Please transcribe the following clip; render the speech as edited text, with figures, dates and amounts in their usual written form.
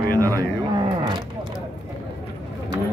Aí, viu?